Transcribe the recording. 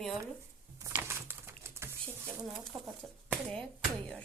Bu şekilde bunu kapatıp buraya koyuyorum.